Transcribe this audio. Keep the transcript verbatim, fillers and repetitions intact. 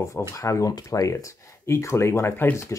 of how you want to play it. Equally, when I played as